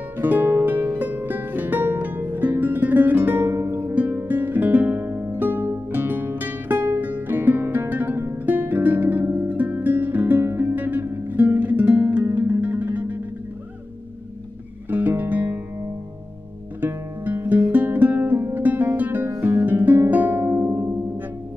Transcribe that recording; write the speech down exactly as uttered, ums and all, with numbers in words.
(no speech)